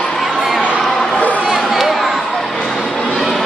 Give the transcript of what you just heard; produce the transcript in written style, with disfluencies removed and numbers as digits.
Stand there. Stand there.